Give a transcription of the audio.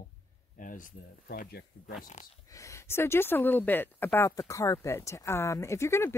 as the project progresses. So just a little bit about the carpet. If you're going to